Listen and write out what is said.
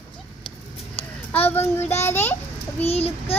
അപ്പം കൂടാതെ വീലുക്ക്.